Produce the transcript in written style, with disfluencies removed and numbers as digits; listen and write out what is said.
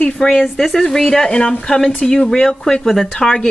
Friends, this is Rita and I'm coming to you real quick with a Target.